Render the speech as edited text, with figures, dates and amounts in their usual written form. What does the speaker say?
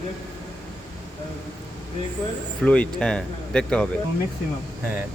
Brake oil fluid, হ্যাঁ, দেখতে হবে। ম্যাক্সিমাম। হ্যাঁ।